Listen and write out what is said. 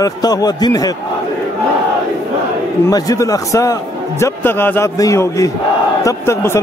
रखता हुआ दिन है। मस्जिद अल अक्सा जब तक आज़ाद नहीं होगी तब तक।